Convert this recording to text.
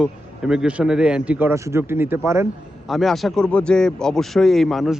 ইমিগ্রেশনের এই এন্ট্রি করার সুযোগটি নিতে পারেন। আমি আশা করব যে অবশ্যই এই মানুষ।